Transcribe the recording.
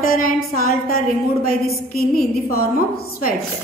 And salt are removed by the skin in the form of sweat.